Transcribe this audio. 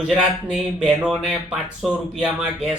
ગુજરાતની બહેનોને 500 રૂપિયામાં ગેસ.